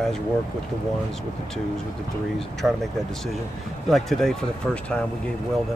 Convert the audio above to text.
Work with the ones, with the twos, with the threes, try to make that decision. Like today, for the first time, we gave Weldon